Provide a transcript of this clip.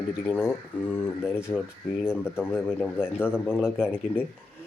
കൊണ്ടിരിക്കുകയാണ്. എന്തായാലും short speed 89.9 എന്തോ സംഭവങ്ങളൊക്കെ കാണിക്കുന്നുണ്ട്.